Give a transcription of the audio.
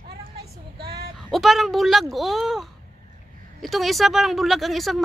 Parang may sugat. O parang bulag, oh. Itong isa parang bulag ang isang.